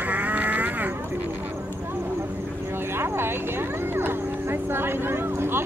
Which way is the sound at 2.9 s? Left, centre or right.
Right.